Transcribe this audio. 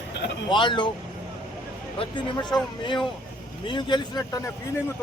వాళ్ళు ప్రతి నిమిషం మేము గెలిచినట్టు అనే ఫీలింగ్.